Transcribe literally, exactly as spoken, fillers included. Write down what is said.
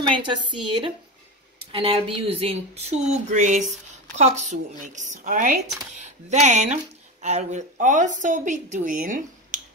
Pimento seed, and I'll be using two Grace cock soup mix. All right, then I will also be doing